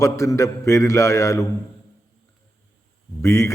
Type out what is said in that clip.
സമ്പത്തിന്റെ പേരിലായാലും.